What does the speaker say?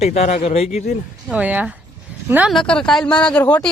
તારા આગળ રહી ગઈ હતી ને. ઓયા ના, નકર કાલ મારા આગળ હોટી.